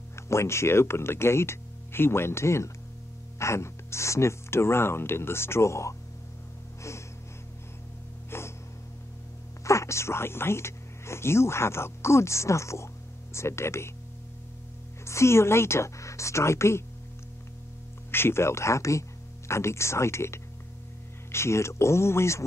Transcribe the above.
When she opened the gate, he went in and sniffed around in the straw. "That's right, mate. You have a good snuffle," said Debbie. "See you later, Stripey." She felt happy and excited. She had always